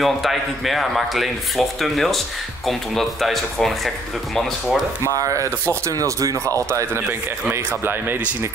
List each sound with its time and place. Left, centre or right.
0.0 s speech: centre
5.0 s speech: right
6.7 s speech: right